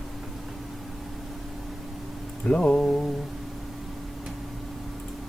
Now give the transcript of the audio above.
Hello.